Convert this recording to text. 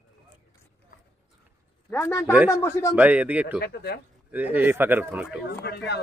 নেন নেন, টান দেন, বসি টান। ভাই, এদিকে একটু, এই ফাঁকার ফোন একটু।